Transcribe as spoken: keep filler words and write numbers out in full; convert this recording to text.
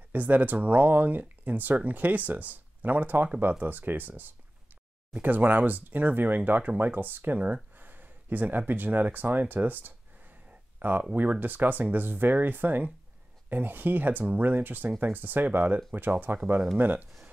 Is that it's wrong in certain cases. And I want to talk about those cases. Because when I was interviewing Doctor Michael Skinner, he's an epigenetic scientist, uh, we were discussing this very thing, and he had some really interesting things to say about it, which I'll talk about in a minute.